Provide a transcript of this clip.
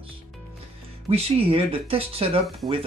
We see here the test setup with